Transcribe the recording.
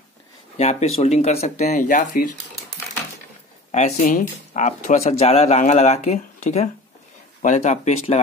यहाँ पे सोल्डिंग कर सकते हैं, या फिर ऐसे ही आप थोड़ा सा ज़्यादा रांगा लगा के, ठीक है, पहले तो आप पेस्ट लगा।